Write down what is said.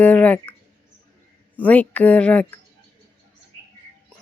Crack. Voy, crack.